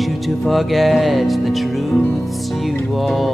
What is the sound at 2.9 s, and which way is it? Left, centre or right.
Mantra, centre.